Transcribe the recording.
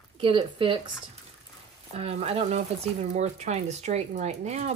Get it fixed. I don't know if it's even worth trying to straighten right now.